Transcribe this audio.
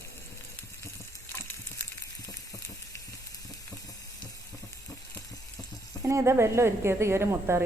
ഇനി ഇത് വെല്ലം ഒരുക്കിയത് ഈ ഒരു മുത്താറി.